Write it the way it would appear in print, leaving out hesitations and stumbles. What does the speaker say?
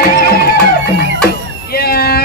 Ya.